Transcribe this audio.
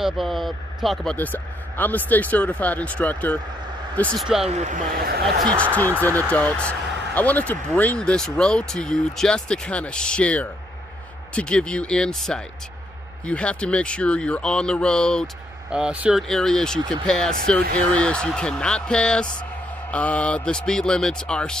Talk about this. I'm a state certified instructor. This is Driving with Miles. I teach teens and adults. I wanted to bring this road to you just to kind of share, to give you insight. You have to make sure you're on the road. Certain areas you can pass, certain areas you cannot pass. The speed limits are